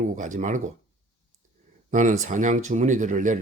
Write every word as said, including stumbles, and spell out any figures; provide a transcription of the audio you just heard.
가지 말고. 나는 사냥 주머니들을 내려.